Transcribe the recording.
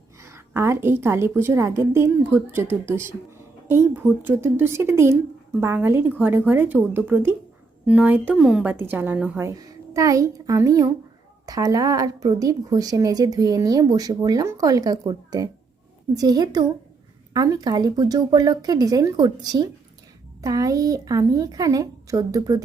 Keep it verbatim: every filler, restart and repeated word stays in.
আর এই কালী পুজোর আগের দিন ভূত চতুর্দশী। এই ভূত চতুর্দশীর দিন বাঙালির ঘরে ঘরে চৌদ্দ প্রদীপ নয়তো মোমবাতি জ্বালানো হয়। তাই আমিও থালা আর প্রদীপ ঘষে মেজে ধুয়ে নিয়ে বসে পড়লাম কলকা করতে। যেহেতু আমি কালী পুজো উপলক্ষে ডিজাইন করছি, তাই আমি এখানে চোদ্দো প্রদীপ।